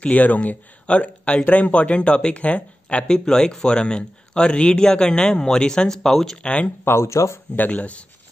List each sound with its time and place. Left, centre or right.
0.0 s speech: left
6.8 s speech: left
7.5 s speech: left